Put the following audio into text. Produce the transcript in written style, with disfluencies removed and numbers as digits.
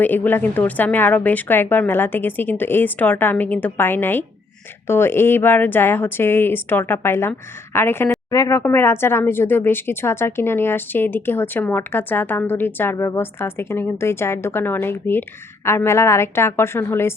এগুলা কিন্তু উঠছে। আমি আরও বেশ কয়েকবার মেলাতে গেছি, কিন্তু এই স্টলটা আমি কিন্তু পাই নাই। তো এইবার যায় হচ্ছে এই স্টলটা পাইলাম। আর এখানে অনেক রকমের আচার, আমি যদিও বেশ কিছু আচার কিনে নিয়ে আসছি। এদিকে হচ্ছে মটকা চা, তান্দুরি চার ব্যবস্থা আছে। এখানে কিন্তু এই চায়ের দোকানে অনেক ভিড়। আর মেলার আরেকটা আকর্ষণ হলো।